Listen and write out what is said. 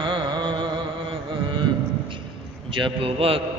जब वक्त।